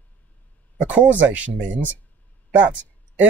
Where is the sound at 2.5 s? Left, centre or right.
Right.